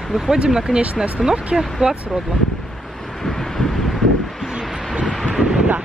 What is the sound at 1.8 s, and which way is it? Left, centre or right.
Speech, right.